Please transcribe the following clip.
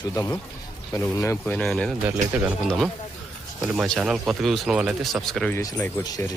చూద్దాము. మరి ఉన్నాయి పోయినాయి అనేది ధరలు అయితే కనుక్కుందాము. మరి మా ఛానల్ కొత్తగా చూసిన వాళ్ళైతే సబ్స్క్రైబ్ చేసి లైక్ కొట్టి షేర్.